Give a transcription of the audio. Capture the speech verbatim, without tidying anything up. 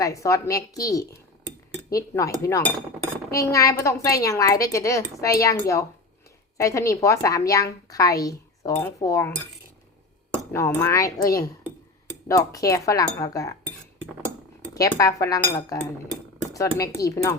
ส่ซอสแม็กกี้ นิดหน่อยพี่น้อง ง่ายๆไม่ต้องใส่อย่างไรได้อจะเด้อใส่อย่างเดียว ใส่เท่านี้พอสามอย่างไข่สองฟอง หน่อไม้ เอ้ย ดอกแคฝรั่งแล้วก็ แคปลาฝรั่งแล้วก็ ซอสแม็กกี้พี่น้อง